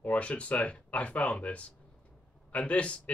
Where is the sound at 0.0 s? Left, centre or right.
Left.